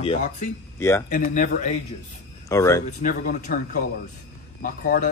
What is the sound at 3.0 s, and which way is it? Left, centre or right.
Speech, centre.